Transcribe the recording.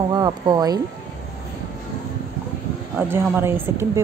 होगा आपको ऑयल। और जो हमारा ये सेकंड।